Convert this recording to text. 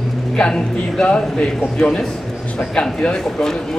Cantidad de copiones, o sea, cantidad de copiones muy